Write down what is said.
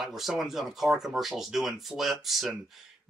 Where someone's on a car commercials doing flips and